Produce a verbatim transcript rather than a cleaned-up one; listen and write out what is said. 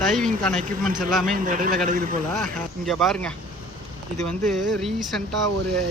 டைவிங்க்கான equipments எல்லாமே இந்த இடையில கிடைக்குது போல். இங்கே பாருங்க, இது வந்து ரீசெண்டாக ஒரு.